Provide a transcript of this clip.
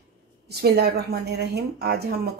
बिस्मिल्लाहिर्रहमानिर्रहीम। आज हम।